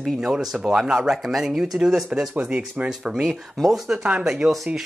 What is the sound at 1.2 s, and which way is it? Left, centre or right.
Speech, centre.